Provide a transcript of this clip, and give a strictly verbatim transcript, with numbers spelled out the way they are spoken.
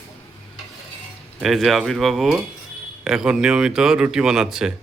এই যে আবির বাবু এখন নিয়মিত রুটি বানাচ্ছে।